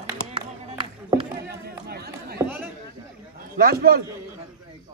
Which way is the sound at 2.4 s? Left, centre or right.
Centre.